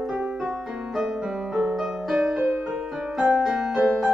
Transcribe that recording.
(no speech)